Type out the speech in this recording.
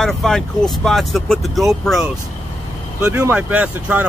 To find cool spots to put the GoPros. So I do my best to try to